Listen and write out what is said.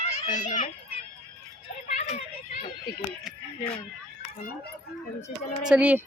ठीक आहे. चलिए.